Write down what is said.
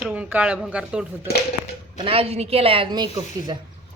काळं भंगार तोंड होतं, पण आजीने केलाय आज मेकअप तिचा.